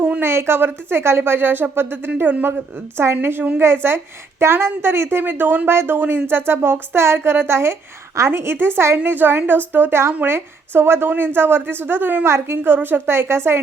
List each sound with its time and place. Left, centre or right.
0.2 s a woman's voice: right
2.0 s a woman's voice: right
3.6 s a woman's voice: right
12.2 s a woman's voice: right